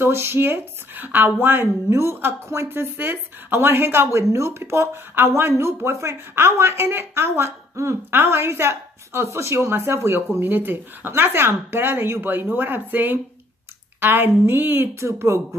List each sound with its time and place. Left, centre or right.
0.0 s speech: right
1.9 s a woman's voice: right
8.1 s a woman's voice: right